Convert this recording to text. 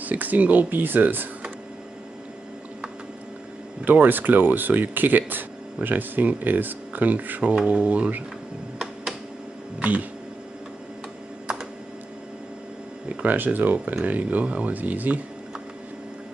16 gold pieces. Door is closed, so you kick it, which I think is Control D. It crashes open. There you go. That was easy.